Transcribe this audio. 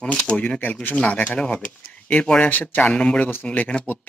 কোনো প্রয়োজনীয় ক্যালকুলেশন না দেখালেও হবে। এরপরে আসে 4 নম্বরের কোশ্চেনগুলো। এখানে প্রত্যেক